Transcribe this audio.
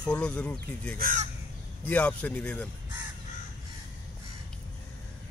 Follow ज़रूर कीजिएगा, ये आपसे निवेदन है।